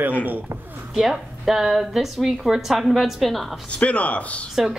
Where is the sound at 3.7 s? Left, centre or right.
Left.